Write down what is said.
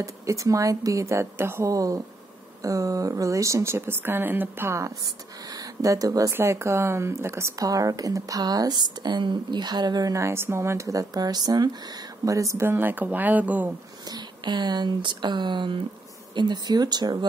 It might be that the whole relationship is kind of in the past, that there was like a spark in the past and you had a very nice moment with that person, but it's been like a while ago. And in the future,